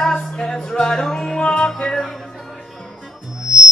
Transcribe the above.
Just kept right on walking.